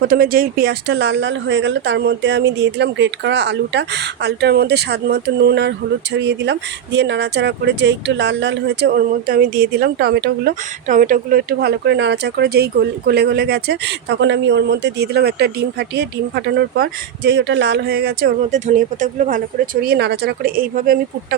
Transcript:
প্রথমে যেই পেঁয়াজটা লাল লাল হয়ে গেল, তার মধ্যে আমি দিয়ে দিলাম গ্রেট করা আলুটা। আলুটার মধ্যে স্বাদ মতো নুন আর হলুদ ছড়িয়ে দিলাম। দিয়ে নাড়াচাড়া করে যেই একটু লাল লাল হয়েছে, ওর মধ্যে আমি দিয়ে দিলাম টমেটোগুলো। টমেটোগুলো একটু ভালো করে নাড়াচাড়া করে যেই গলে গলে গেছে, তখন আমি ওর মধ্যে দিয়ে দিলাম একটা ডিম ফাটিয়ে। ডিম ফাটানোর পর যেই ওটা লাল হয়ে গেছে, ওর মধ্যে ধনিয়া পাতাগুলো ভালো করে ছড়িয়ে নাড়াচাড়া করে এইভাবে আমি পুরটা।